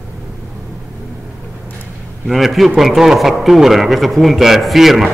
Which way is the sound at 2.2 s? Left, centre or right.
Centre.